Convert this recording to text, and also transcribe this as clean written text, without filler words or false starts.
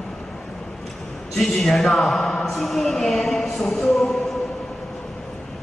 几几年的？71年属猪。